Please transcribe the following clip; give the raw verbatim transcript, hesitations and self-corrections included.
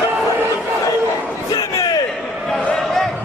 Idziemy!